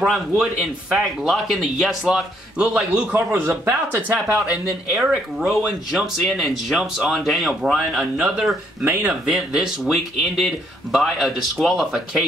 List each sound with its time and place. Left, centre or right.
0.3 s a man's voice: centre
3.2 s speech: right
4.9 s speech: centre
7.9 s a man's voice: centre